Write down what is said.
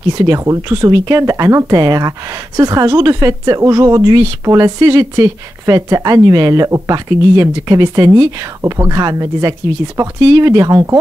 Qui se déroule tout ce week-end à Nanterre. Ce sera jour de fête aujourd'hui pour la CGT, fête annuelle au parc Guillaume de Cabestany. Au programme des activités sportives, des rencontres.